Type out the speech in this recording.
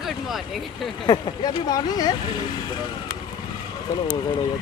Good morning. ये अभी morning है। चलो वो साइड हो जाओ।